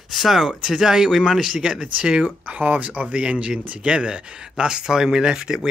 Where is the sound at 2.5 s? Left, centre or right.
Right.